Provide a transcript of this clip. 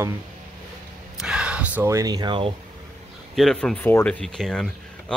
So anyhow, get it from Ford if you can.